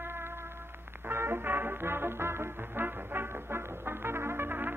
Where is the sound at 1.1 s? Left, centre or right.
Right.